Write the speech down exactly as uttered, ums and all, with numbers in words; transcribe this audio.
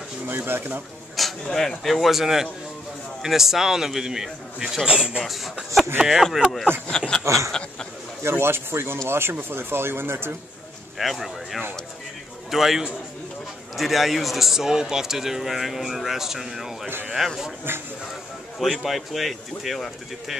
Even though you're backing up? Man, they was in a in a sauna with me. They're talking about. They're everywhere. You gotta watch before you go in the washroom before they follow you in there too? Everywhere, you know, like, do I use, did I use the soap after the when I go in the restroom, you know, like everything. Play by play, detail after detail.